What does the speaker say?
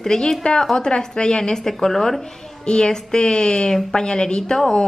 Estrellita, otra estrella en este color y este pañalerito o